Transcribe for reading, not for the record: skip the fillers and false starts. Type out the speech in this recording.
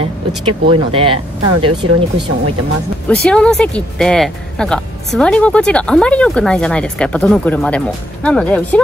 うち結構多いので、なので後ろにクッション置いてます。後ろの席ってなんか座り心地があまり良くないじゃないですか、やっぱどの車でも。なので後ろ